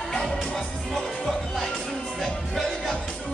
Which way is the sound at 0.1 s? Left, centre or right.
Centre.